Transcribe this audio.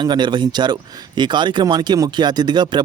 నిర్వహించారు. ఈ కార్యక్రమానికి ముఖ్య అతిథిగా.